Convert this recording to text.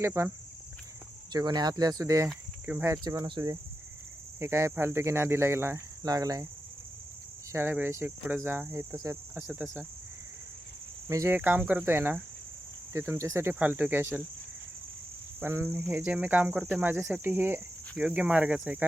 पण जे कोणी आतले असू दे किंवा बाहेरचे पण असू दे, हे काय फालतू की नादी लागला आहे, शाळा वेळेशी पुढं जा, हे तसं असं तसं. मी जे काम करतो आहे ना, ते तुमच्यासाठी फालतू की असेल, पण हे जे मी काम करतो आहे माझ्यासाठी हे योग्य मार्गाचं आहे.